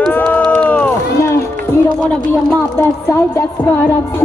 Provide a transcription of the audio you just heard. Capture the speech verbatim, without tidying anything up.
Nah, you don't wanna be on my bad side, that's what I'm.